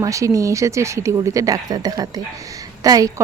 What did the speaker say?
মাসি নিয়ে এসেছে শিলিগুড়িতে ডাক্তার দেখাতে, তাই।